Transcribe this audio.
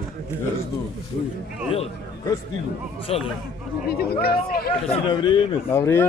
Ne znam. Jel? Kad si stigao? Sad je. Kad si na vrijeme? Na vrijeme.